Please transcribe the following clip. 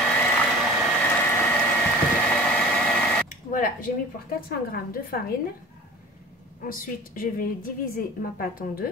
Voilà, j'ai mis pour 400 g de farine. Ensuite, je vais diviser ma pâte en deux.